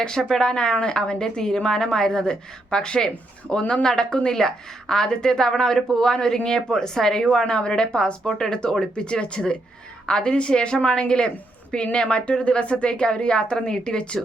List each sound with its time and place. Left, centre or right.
0.2 s a woman's voice: centre
3.5 s a woman's voice: left